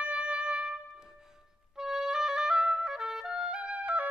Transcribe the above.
(no speech)